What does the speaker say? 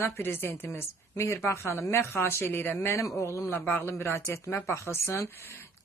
Prezidentimiz Mehriban xanım, mən xahiş eləyirəm, mənim oğlumla bağlı müraciətimə baxılsın.